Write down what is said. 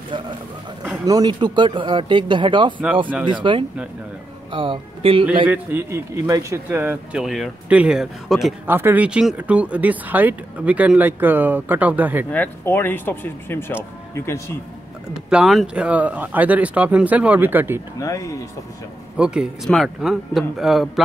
No need to cut, take the head off of this vine. No. Till leave it. He makes it till here. Till here. Okay. Yeah. After reaching to this height, we can like cut off the head. Or he stops it himself. You can see. The plant either stop himself or we cut it. No, he stops himself. Okay, smart. Huh? The plant.